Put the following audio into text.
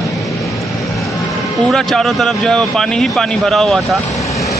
पूरा चारों तरफ जो है वो पानी ही पानी भरा हुआ था।